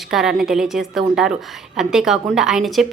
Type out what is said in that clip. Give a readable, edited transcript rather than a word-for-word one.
పరిష్కారాన్ని తెలియజేస్తూ ఉంటారు. అంతేకాకుండా ఆయన చెప్పిన